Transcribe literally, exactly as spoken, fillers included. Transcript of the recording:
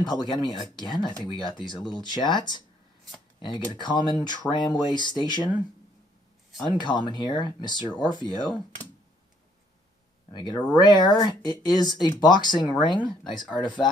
Public Enemy again. I think we got these. A little chat. And you get a common tramway station. Uncommon here, Mister Orfeo. And we get a rare. It is a boxing ring. Nice artifact.